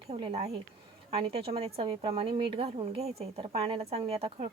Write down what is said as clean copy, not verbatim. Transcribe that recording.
ठेवलेला आहे आणि त्याच्यामध्ये चवीप्रमाणे मीठ घालून घ्यायचं आहे. तर पाण्याला चांगली आता खळखळ.